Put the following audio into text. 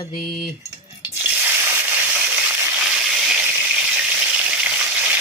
Di.